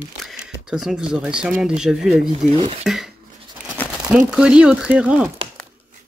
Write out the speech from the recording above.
De toute façon, vous aurez sûrement déjà vu la vidéo. Mon colis Otrera.